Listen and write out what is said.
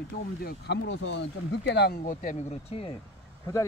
조금 이제 가물어서 좀 늦게 난 것 때문에 그렇지. 그 자리.